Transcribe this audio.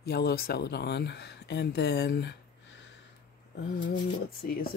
Yellow celadon. And then, let's see, is